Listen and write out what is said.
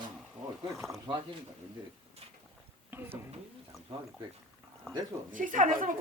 그 장수하시니까 근데 장수하기 안될 수 없는. 식사 안 했으면.